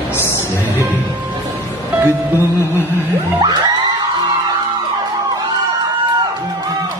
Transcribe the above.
Say goodbye.